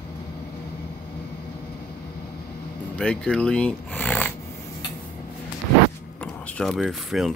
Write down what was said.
Bakerly strawberry film.